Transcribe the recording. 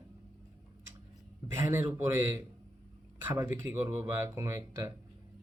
ভ্যানের উপরে খাবার বিক্রি করব বা কোনো একটা।